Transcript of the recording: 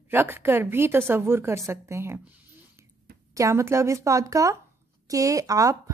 रख कर भी तसव्वुर कर सकते हैं। क्या मतलब इस बात का कि आप